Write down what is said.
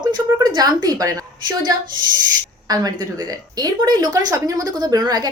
Shopping সম্পর্কে জানতেই পারে না, সোজা আলমারিতে ঢুকে যায়। এরপরে লোকাল শপিং এর মধ্যে কোথাও বেরোনোর আগে।